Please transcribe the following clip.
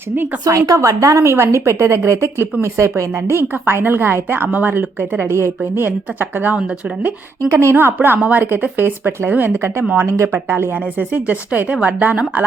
ఇంకా వడ్డానం ఇవన్నీ పెట్టే దగ్గర అయితే క్లిప్ మిస్ అయిపోయిందండి. ఇంకా ఫైనల్గా అయితే అమ్మవారి లుక్ అయితే రెడీ అయిపోయింది. ఎంత చక్కగా ఉందో చూడండి. ఇంకా నేను అప్పుడు అమ్మవారికి అయితే ఫేస్ పెట్టలేదు, ఎందుకంటే మార్నింగే పెట్టాలి అనేసి జస్ట్ అయితే వడ్డానం అలా.